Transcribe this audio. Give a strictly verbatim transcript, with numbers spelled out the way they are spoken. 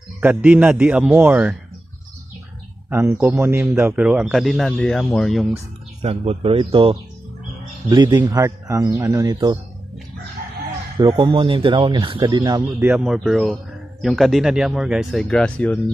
Cadena de Amor. Ang common name daw, pero ang Cadena de Amor yung sagbot, pero ito bleeding heart ang ano nito. Pero common name tinawag nila Cadena de Amor, pero yung Cadena de Amor guys ay grass yun.